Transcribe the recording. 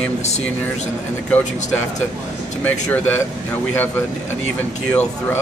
The seniors and the coaching staff to make sure that we have an even keel throughout.